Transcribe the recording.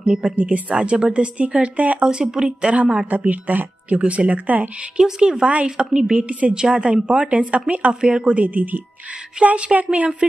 अपनी पत्नी के साथ जबरदस्ती करता है और उसे बुरी तरह मारता पीटता है, क्योंकि उसे लगता है कि उसकी वाइफ अपनी बेटी से ज्यादा इंपॉर्टेंस अपने अफेयर को देती थी। फ्लैशबैक में हम फिर